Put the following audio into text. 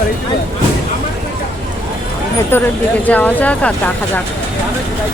ভেতরের দিকে যাওয়া যাক আর দেখা যাক।